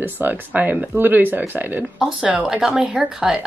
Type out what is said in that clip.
This looks. I am literally so excited. Also, I got my hair cut.